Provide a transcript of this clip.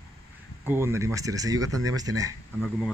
午後になりましてですね、夕方になりましてね、雨雲が。